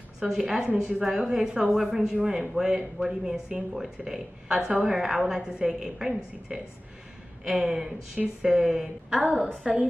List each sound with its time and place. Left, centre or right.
0.2 s speech: centre
9.2 s a woman's voice: right